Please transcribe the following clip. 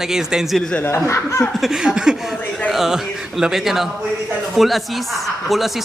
Nag-stencil siya lang. Lupit yan, oh. Full assist. Full assist.